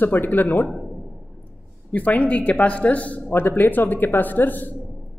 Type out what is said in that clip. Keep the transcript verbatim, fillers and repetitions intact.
A particular node. You find the capacitors or the plates of the capacitors.